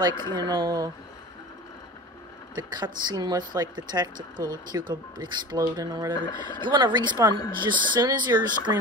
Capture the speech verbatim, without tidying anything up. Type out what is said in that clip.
Like, you know, the cutscene with, like, the tactical Kewka exploding or whatever. You want to respawn just as soon as your screen.